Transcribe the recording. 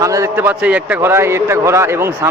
সামনে দেখতে পাচ্ছি এই একটা ঘোড়া, এই একটা ঘোড়া এবং।